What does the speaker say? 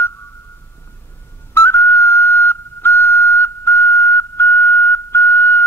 (no speech)